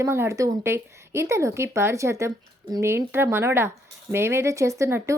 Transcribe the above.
బ్రతిమలాడుతూ ఉంటే ఇంతలోకి పారిజాతం, ఏంట్రా మనవడా మేమేదో చేస్తున్నట్టు.